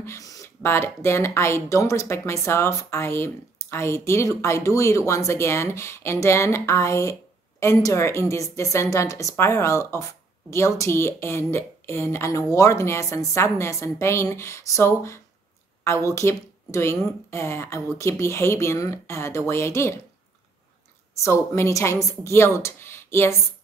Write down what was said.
But then I don't respect myself. I do it once again, and then I enter in this descendant spiral of guilty and unworthiness and sadness and pain. So I will keep doing, I will keep behaving the way I did. So many times guilt is